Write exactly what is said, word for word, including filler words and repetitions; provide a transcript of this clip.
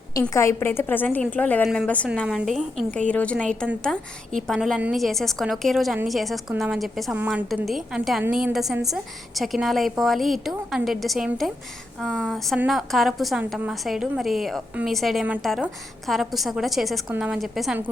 ఇంకా ఇప్పుడైతే ప్రజెంట్ ఇంట్లో లెవెన్ మెంబర్స్ ఉన్నామండి. ఇంకా ఈరోజు నైట్ అంతా ఈ పనులన్నీ చేసేసుకొని ఒకే రోజు అన్నీ చేసేసుకుందామని చెప్పేసి అమ్మ అంటుంది. అంటే అన్నీ in the sense చకినాలు అయిపోవాలి ఇటు, and at the same time సన్న కారపూస అంటాం మా సైడు, మరి మీ సైడ్ ఏమంటారో, కారపూస కూడా చేసేసుకుందామని చెప్పేసి అనుకుంటున్నాం.